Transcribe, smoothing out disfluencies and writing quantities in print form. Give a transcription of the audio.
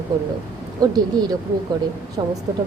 করলো। ও ডেলি এরকমই করে, সমস্তটা।